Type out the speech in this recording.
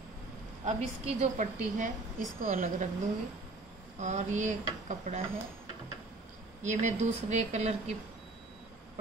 अब इसकी जो पट्टी है इसको अलग रख दूंगी और ये कपड़ा है ये मैं दूसरे कलर की।